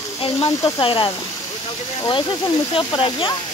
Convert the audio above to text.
El manto sagrado. O ese es el museo por allá.